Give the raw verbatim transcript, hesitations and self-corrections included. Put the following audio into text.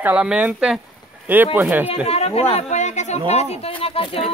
La mente. Y pues, pues este. Raro que no se puede que sea un pedacito de una canción.